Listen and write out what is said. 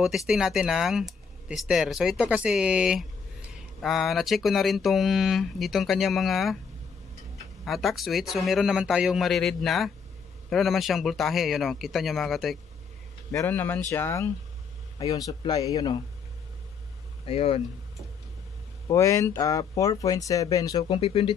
Testing natin ng tester. So ito kasi na-check ko na rin ditong kanyang mga tax switch. So meron naman tayong mariread na meron naman siyang voltahe, ayun oh. Kita nyo mga katek. Meron naman siyang ayun supply, ayun oh. Ayun. 4.7. So kung pipindot